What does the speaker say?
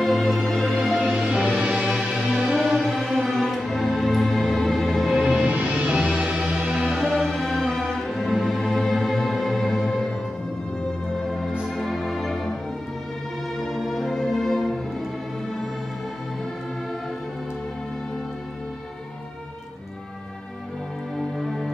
(no speech)